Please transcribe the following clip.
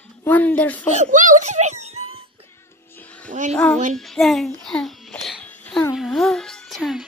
Wonderful. Wow, it's really one, one.